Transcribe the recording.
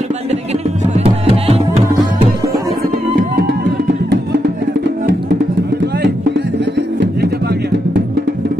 बांधे कितने खुश हो रहे सारे हैं।